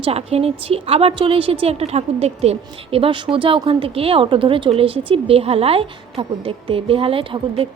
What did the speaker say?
চা খেয়ে নিচ্ছি। আবার চলে এসেছি একটা ঠাকুর দেখতে। এবার সোজা ওখান থেকে অটো ধরে চলে এসেছি বেহালায় ঠাকুর দেখতে। বেহালায় ঠাকুর দেখতে।